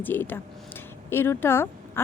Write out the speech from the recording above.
যে এটা, এই রোডটা।